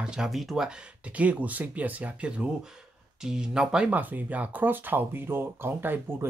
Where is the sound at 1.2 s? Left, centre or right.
Centre.